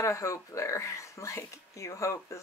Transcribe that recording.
Gotta hope there. Like, you hope this